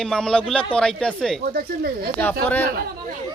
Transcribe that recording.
এই মামলাগুলা করাইতেছে, তারপরে।